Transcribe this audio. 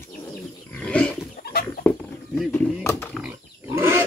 Bigo, bigo.